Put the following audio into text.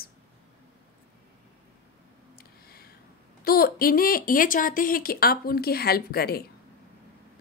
तो इन्हें ये चाहते हैं कि आप उनकी हेल्प करें।